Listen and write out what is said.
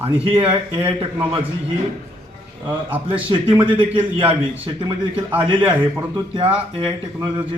आणि ही AI technology ही आपल्या शेतीमध्ये देखील यावी, शेतीमध्ये देखील आलेली आहे, परंतु त्या AI technology.